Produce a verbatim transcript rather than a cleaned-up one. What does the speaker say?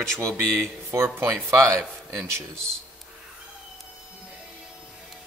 Which will be four point five inches.